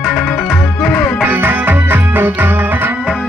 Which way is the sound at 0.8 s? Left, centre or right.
Left.